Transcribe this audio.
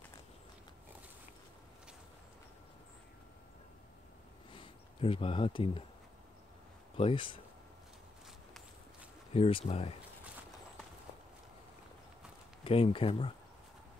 Here's my hunting place. Here's my game camera.